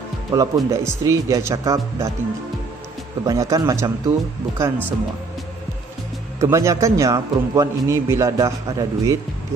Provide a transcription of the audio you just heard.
Walaupun dia isteri, dia cakap dah tinggi. Kebanyakan macam tu, bukan semua. Kebanyakannya perempuan ini bila dah ada duit,